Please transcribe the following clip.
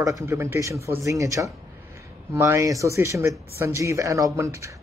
Product implementation for ZingHR. My association with Sanjeev and Augment